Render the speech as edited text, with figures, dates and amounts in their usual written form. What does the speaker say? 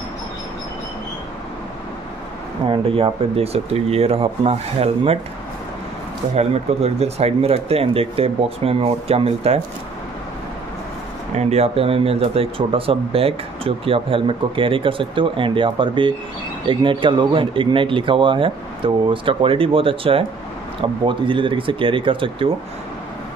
And यहाँ पे देख सकते हो ये रहा अपना हेलमेट। तो हेलमेट को थोड़ी देर साइड में रखते हैं एंड देखते हैं बॉक्स में हमें और क्या मिलता है। एंड यहाँ पे हमें मिल जाता है एक छोटा सा बैग जो कि आप हेलमेट को कैरी कर सकते हो। एंड यहाँ पर भी इग्नाइट का लोगो एंड इग्नाइट लिखा हुआ है, तो इसका क्वालिटी बहुत अच्छा है, आप बहुत इजीली तरीके से कैरी कर सकते हो।